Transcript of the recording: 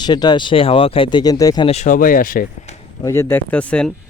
সেই হাওয়া খাইতে কিন্তু এখানে সবাই আসে। ওই যে দেখতেছেন।